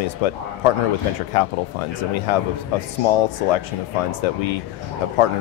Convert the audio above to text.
But partner with venture capital funds, and we have a small selection of funds that we have partnered.